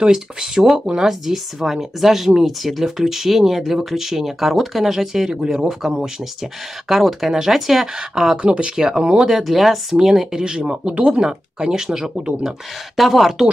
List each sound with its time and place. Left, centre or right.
0.0 s speech: centre
8.4 s speech: right
9.4 s speech: centre
10.6 s speech: right
11.2 s speech: centre
12.4 s speech: centre